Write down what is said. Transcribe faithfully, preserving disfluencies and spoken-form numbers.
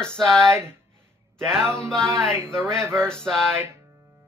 Side, down by the riverside.